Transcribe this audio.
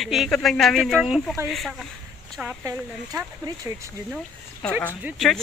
Iikot lang namin yung Itutour ko po kayo sa chapel. Chapel ba church, you know? Church, Oo. Church.